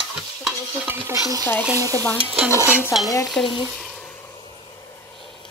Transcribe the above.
तो 2 से 3 second fry करने के बाद हम इसमें मसाले ऐड करेंगे।